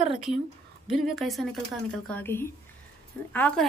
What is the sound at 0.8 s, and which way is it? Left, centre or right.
Speech, centre.